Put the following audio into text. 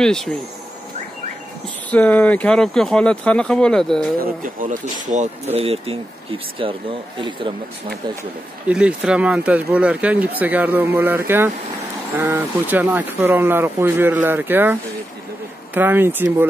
5 ming. Usti korobka holati qanaqa bo'ladi? Korobka holati suvoq, travertin, gipskardon, elektromontaj bo'ladi. Elektromontaj bo'lar ekan, gipsokardon bo'lar ekan. Ko'chani akfaromlari qo'yib berilar ekan. Travertin.